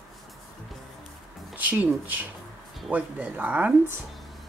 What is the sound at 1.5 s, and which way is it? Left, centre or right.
Speech, centre.